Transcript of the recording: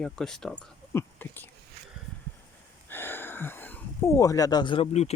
Якось так. Такі. По оглядах зроблю.